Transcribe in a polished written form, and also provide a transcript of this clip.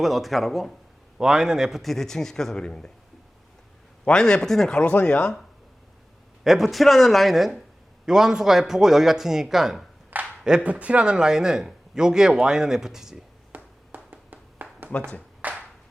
어떻게 하라고? Y는 ft 대칭시켜서 그리면 돼. Y는 ft는 가로선이야. Ft라는 라인은 요 함수가 f고 여기가 t니까 ft라는 라인은 요게 y는 ft지. 맞지?